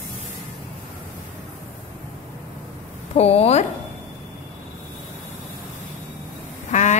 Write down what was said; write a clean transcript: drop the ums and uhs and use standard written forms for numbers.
4, 5.